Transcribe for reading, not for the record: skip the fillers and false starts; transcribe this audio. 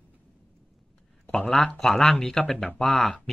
ขวาล่างนี้ก็เป็นแบบว่า